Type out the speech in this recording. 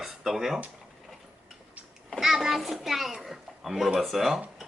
맛있다고 해요? 아, 맛있어요. 안 물어봤어요?